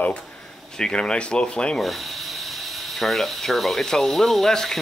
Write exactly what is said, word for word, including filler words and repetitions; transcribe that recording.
So you can have a nice low flame or turn it up turbo. It's a little less